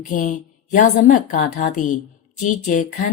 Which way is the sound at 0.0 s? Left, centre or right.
Left.